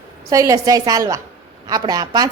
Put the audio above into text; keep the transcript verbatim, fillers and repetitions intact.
શૈલેષ જાય ચાલવા. આપણે આ પાંચ.